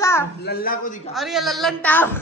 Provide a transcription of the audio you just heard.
लल्ला को दिखा। और ये लल्लन टाप।